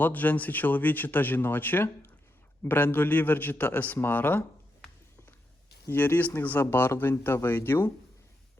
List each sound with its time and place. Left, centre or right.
0.0 s speech: left
5.9 s speech: left